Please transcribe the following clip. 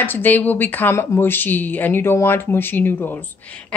They will become mushy, and you don't want mushy noodles.